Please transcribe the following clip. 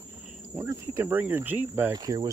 Wonder if you can bring your Jeep back here. Was